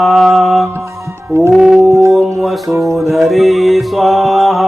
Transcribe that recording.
ॐ वसुधरे स्वाहा।